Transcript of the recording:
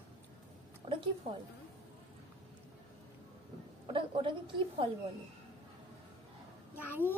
ওটা কি ফল? ওটাকে কি ফল বলে? জানি।